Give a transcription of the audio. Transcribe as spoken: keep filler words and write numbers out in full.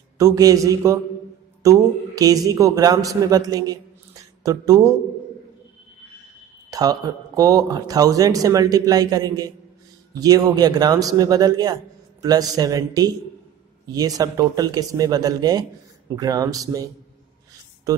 To के जी को to के जी को ग्राम्स में बदलेंगे तो टू को थाउजेंड से मल्टीप्लाई करेंगे, ये हो गया ग्राम्स में बदल गया, प्लस सेवेंटी, ये सब टोटल किस में बदल गए, ग्राम्स में। तो।